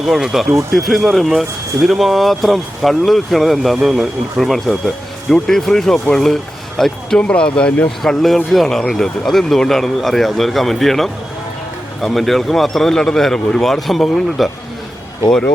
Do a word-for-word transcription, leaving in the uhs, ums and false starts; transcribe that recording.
കേട്ടോ. Duty free എന്ന് പറയുമ്പോൾ ഇതിന് മാത്രം കള്ള് വിൽക്കണത് എന്താണെന്ന് ഇപ്പോഴും മനസ്സിലാത്തത്. ഡ്യൂട്ടി ഫ്രീ ഷോപ്പുകളിൽ ഏറ്റവും പ്രാധാന്യം കള്ളുകൾക്ക് കാണാറുണ്ട്. അത് അതെന്തുകൊണ്ടാണെന്ന് അറിയാവുന്നവർ കമൻറ്റ് ചെയ്യണം. കമൻറ്റുകൾക്ക് മാത്രമല്ലാത്ത നേരം ഒരുപാട് സംഭവങ്ങളുണ്ട് കേട്ടോ. ഓരോ.